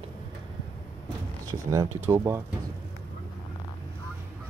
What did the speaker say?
It's just an empty toolbox.